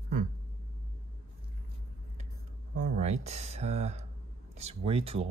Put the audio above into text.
All right, it's way too long.